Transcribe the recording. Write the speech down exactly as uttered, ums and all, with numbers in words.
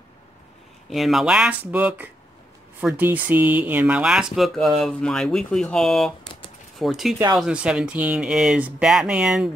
And my last book for D C, and my last book of my weekly haul for two thousand seventeen is Batman.